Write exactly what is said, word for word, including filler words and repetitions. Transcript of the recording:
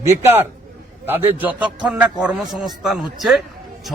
বেকার, তাদের যতক্ষণ না কর্মসংস্থান হচ্ছে।